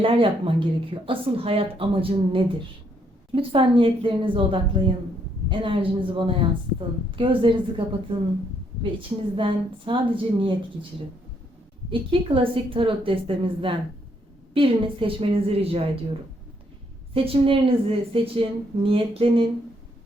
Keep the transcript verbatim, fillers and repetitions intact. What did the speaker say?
Neler yapman gerekiyor? Asıl hayat amacın nedir? Lütfen niyetlerinize odaklayın. Enerjinizi bana yansıtın. Gözlerinizi kapatın ve içinizden sadece niyet geçirin. İki klasik tarot destemizden birini seçmenizi rica ediyorum. Seçimlerinizi seçin, niyetlenin.